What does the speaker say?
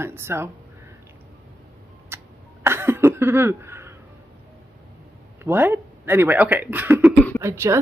So what? Anyway, okay. I just